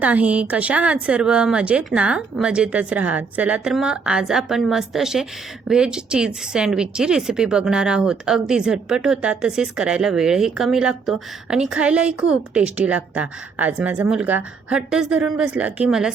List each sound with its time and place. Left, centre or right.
0.0 s speech: centre